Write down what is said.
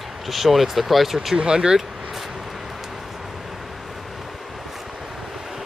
Just showing it's the Chrysler 200.